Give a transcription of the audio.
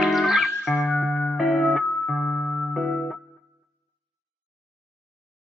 (no speech)